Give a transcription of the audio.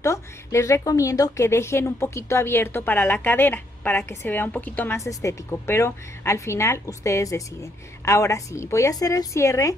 Les recomiendo que dejen un poquito abierto para la cadera, para que se vea un poquito más estético, pero al final ustedes deciden. Ahora sí, voy a hacer el cierre.